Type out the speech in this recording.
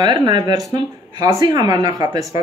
Նաև վերցնում հազի համար նախատեսված։